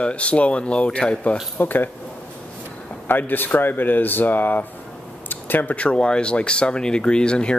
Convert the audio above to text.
Slow and low type of, okay. I'd describe it as temperature-wise like 70 degrees in here.